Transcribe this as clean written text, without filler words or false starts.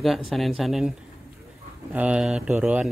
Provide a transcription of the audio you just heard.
Juga sanen-sanen doroan.